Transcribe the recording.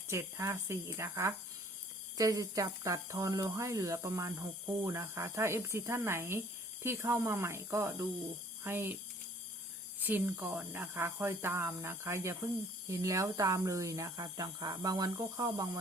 754 นะคะ จะจับตัดทอนลงให้เหลือประมาณ 6 คู่นะคะ ถ้า FC ท่านไหนที่เข้ามาใหม่ก็ดูให้ ชินก่อนนะคะ ค่อยตามนะคะ อย่าเพิ่งเห็นแล้วตามเลยนะคะจังค่ะ บางวันก็เข้าบางวัน